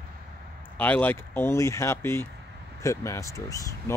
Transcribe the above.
I like only happy pitmasters. No